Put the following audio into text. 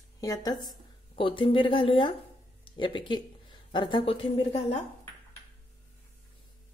यातच कोथिंबीर घालूया. यापैकी अर्धा कोथिंबीर घाला.